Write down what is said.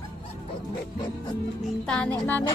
Tane mame.